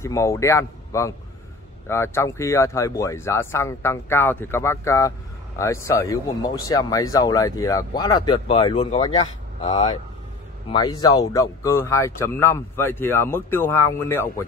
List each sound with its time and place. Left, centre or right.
0.0 s speech: centre